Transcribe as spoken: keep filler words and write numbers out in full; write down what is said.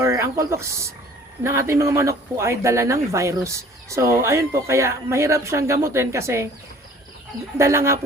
Or ang fowlpox ng ating mga manok po ay dala ng virus. So, ayun po, kaya mahirap siyang gamutin kasi dala nga po.